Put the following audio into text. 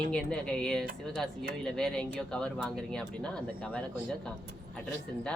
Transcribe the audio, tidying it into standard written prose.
நீங்கள் என்ன சிவகாசிலையோ இல்லை வேறு எங்கேயோ கவர் வாங்குறீங்க அப்படின்னா அந்த கவரை கொஞ்சம் அட்ரஸ் இருந்தால்.